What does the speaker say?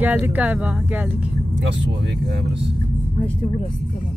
Geldik galiba, geldik. Nasıl Weg burası? Ha işte burası, tamam.